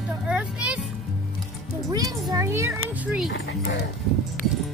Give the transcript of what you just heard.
The earth is, the rings are here and trees.